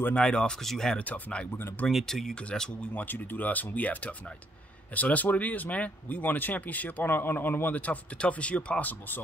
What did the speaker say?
A night off because you had a tough night. We're going to bring it to you because that's what we want you to do to us when we have tough nights. And so that's what it is, man. We won a championship on one of the toughest year possible. So.